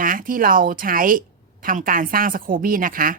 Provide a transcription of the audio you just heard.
นะที่เราใช้ทำการสร้าง SCOBY นะคะ